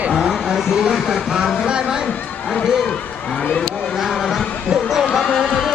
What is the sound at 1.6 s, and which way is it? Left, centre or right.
Music, centre.